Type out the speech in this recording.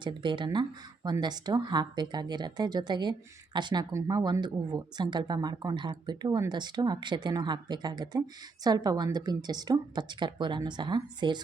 ಬೇರನ್ನು ಒಂದಷ್ಟು ಹಾಕಬೇಕಾಗಿರತ್ತೆ. ಜೊತೆಗೆ ಅರಿಶಿನ ಕುಂಕುಮ, ಒಂದು ಹೂವು ಸಂಕಲ್ಪ ಮಾಡ್ಕೊಂಡು ಹಾಕಿಬಿಟ್ಟು ಒಂದಷ್ಟು ಅಕ್ಷತೆಯೂ ಹಾಕಬೇಕಾಗತ್ತೆ. ಸ್ವಲ್ಪ ಒಂದು ಪಿಂಚಷ್ಟು ಪಚ್ಚ ಕರ್ಪೂರನೂ ಸಹ.